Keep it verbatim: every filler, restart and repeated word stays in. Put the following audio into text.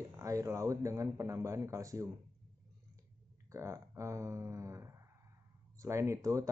Air laut dengan penambahan kalsium. Ke, eh, selain itu,